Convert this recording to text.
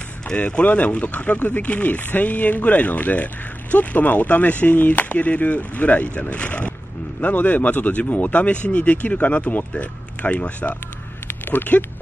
これはね、ほんと価格的に1000円ぐらいなので、ちょっとまあお試しにつけれるぐらいじゃないですか。なので、まあちょっと自分もお試しにできるかなと思って買いました。これ結